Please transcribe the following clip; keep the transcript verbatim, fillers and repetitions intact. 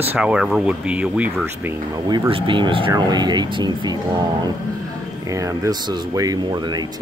This, however, would be a weaver's beam. A weaver's beam is generally eighteen feet long, and this is way more than eighteen.